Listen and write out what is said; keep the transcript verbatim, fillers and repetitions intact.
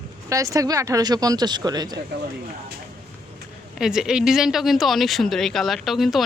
Price থাকবে আঠারোশো পঞ্চাশ করে। এই যে এই যে এই ডিজাইনটাও কিন্তু অনেক সুন্দর, এই কালারটাও কিন্তু।